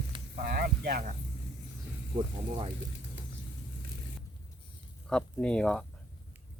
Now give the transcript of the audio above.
ฝาย่างอ่ะ กดหอมมาไว้ ครับนี่ก็